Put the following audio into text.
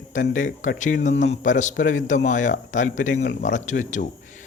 തന്റെ കക്ഷിയിൽ നിന്നും പരസ്പരവിരുദ്ധമായ താൽപ്പര്യങ്ങൾ മറച്ചുവെച്ചു.